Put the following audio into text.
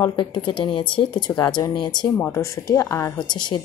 অল্প একটু কেটে নিয়েছি, কিছু গাজর নিয়েছি, মটরশুঁটি আর হচ্ছে সিদ্ধ।